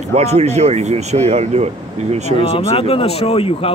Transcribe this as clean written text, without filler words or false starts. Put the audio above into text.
Watch what he's doing. He's going to show you how to do it. He's going to show you some I'm not going to show you how.